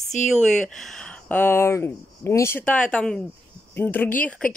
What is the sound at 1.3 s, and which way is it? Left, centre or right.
Speech, left.